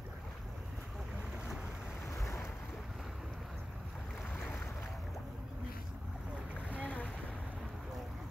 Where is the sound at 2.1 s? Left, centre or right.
Left.